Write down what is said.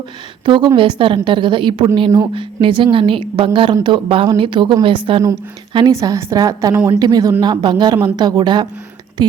తూకం వేస్తారంటారు కదా, ఇప్పుడు నేను నిజంగానే బంగారంతో బావని తూకం వేస్తాను అని సహస్ర తన ఒంటి మీద ఉన్న బంగారం అంతా కూడా.